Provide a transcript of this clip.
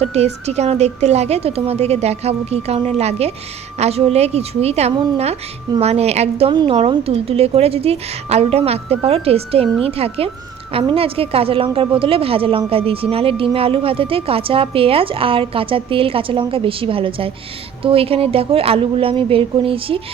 Tasty কেন দেখতে লাগে, তো তোমাদেরকে দেখাবো কী কারণে লাগে। আসলে কিছুই তেমন না, মানে একদম নরম তুলতুলে করে যদি আলুটা মাখতে পারো টেস্টটা এমনিই থাকে। আমি না আজকে কাঁচা লঙ্কার বদলে ভাজা লঙ্কা দিয়েছি, নাহলে ডিমে আলু ভাতেতে কাঁচা পেঁয়াজ আর কাঁচা তেল কাঁচা লঙ্কা বেশি ভালো যায়। তো এখানে দেখো আলুগুলো আমি বের করে নিয়েছি।